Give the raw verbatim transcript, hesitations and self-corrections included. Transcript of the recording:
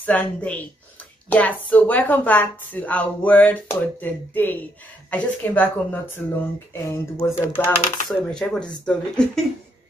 Sunday. Yeah, so welcome back to our word for the day. I just came back home not too long and was about, sorry, my tripod is disturbing.